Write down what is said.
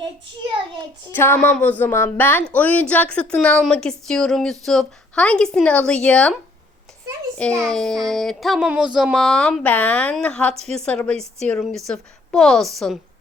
Geçiyor geçiyor. Tamam o zaman ben oyuncak satın almak istiyorum Yusuf. Hangisini alayım? Sen istersen. Tamam o zaman ben Hot Wheels araba istiyorum Yusuf. Bu olsun.